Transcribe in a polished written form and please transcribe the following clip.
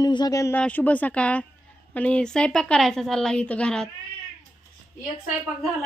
सगळ्यांना शुभ सकाळ. आणि स्वयंपाक करायचा चालला इथं घरात. एक स्वयंपाक झाला.